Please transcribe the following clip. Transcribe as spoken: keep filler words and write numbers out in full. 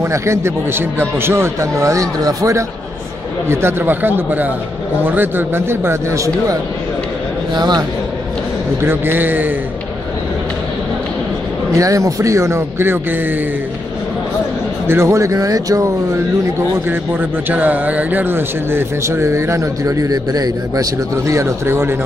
Buena gente porque siempre apoyó, estando adentro, de afuera, y está trabajando para, como el resto del plantel, para tener su lugar. Nada más. Yo creo que miraremos frío, no creo que de los goles que nos han hecho, el único gol que le puedo reprochar a Gagliardo es el de Defensores de Belgrano, el tiro libre de Pereira. Me parece el otro día los tres goles no.